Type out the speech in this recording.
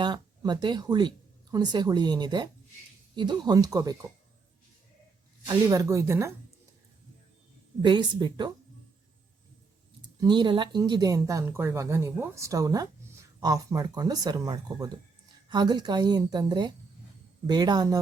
ಮತ್ತು ಹುಳಿ, ಹುಣಸೆ ಹುಳಿ ಏನಿದೆ ಇದು ಹೊಂದ್ಕೋಬೇಕು. ಅಲ್ಲಿವರೆಗೂ ಇದನ್ನು ಬೇಯಿಸ್ಬಿಟ್ಟು ನೀರೆಲ್ಲ ಇಂಗಿದೆ ಅಂತ ಅಂದ್ಕೊಳ್ಳುವಾಗ ನೀವು ಸ್ಟವ್ನ ಆಫ್ ಮಾಡಿಕೊಂಡು ಸರ್ವ್ ಮಾಡ್ಕೋಬೋದು. ಹಾಗಲಕಾಯಿ ಅಂತಂದರೆ ಬೇಡ ಅನ್ನೋ.